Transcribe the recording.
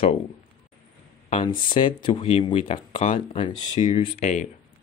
and said to him with a calm and serious air.